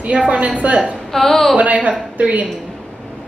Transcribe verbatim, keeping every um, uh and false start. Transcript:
You have four minutes left. Oh. When I have three and.